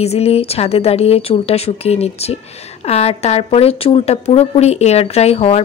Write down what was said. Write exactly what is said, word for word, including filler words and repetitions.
Easily ছাদে দাঁড়িয়ে চুলটা শুকিয়ে নিচ্ছি। আর তারপরে চুলটা পুরোপুরি এয়ার ড্রাই হওয়ার।